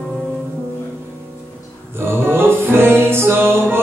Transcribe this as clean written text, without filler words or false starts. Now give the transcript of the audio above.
The face of